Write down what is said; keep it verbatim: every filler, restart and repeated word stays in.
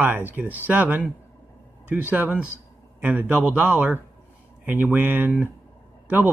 Get a seven, two sevens, and a double dollar, and you win double.